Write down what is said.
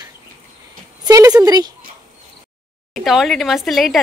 ಸೇಲೆ ಸುಂದ್ರಿ already ಮಸ್ತ್ late.